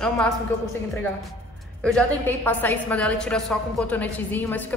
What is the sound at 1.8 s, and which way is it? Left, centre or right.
A woman's voice, centre.